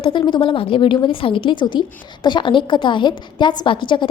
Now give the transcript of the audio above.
तर मी तुम्हाला मागल्या व्हिडिओमध्ये सांगितलीच होती. तशा अनेक कथा आहेत, त्याच बाकीच्या कथा.